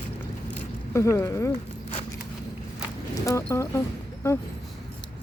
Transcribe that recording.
อือหือ เอาเอาเอาเอา